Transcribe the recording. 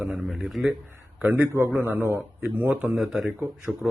ನನ್ನ ಮೇಲೆ ಇರಲಿ. ಖಂಡಿತವಾಗ್ಲೂ ನಾನು ಈ 31ನೇ ತಾರೀಕು ಶುಕ್ರವಾರ.